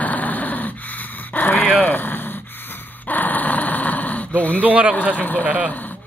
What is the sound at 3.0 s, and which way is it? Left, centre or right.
Dog, left.